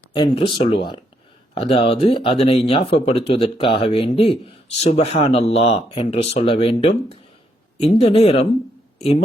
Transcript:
என்று சொல்லுவார். அதாவது அதனை ஞாபகப்படுத்துவதற்காக வேண்டி சுபஹானல்லாஹ் என்று சொல்ல வேண்டும். இந்த நேரம்.